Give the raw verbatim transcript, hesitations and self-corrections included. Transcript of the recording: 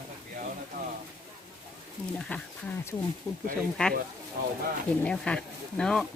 นี่นะคะพาชมคุณผู้ชมคะ เห็นแล้วค่ะ เนาะ